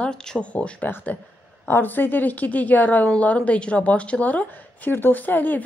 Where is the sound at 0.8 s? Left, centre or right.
Left.